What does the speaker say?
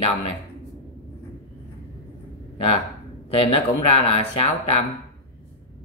Đồng này. Thì nó cũng ra là 600.